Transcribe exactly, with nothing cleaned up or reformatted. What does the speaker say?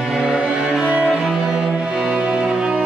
(no speech)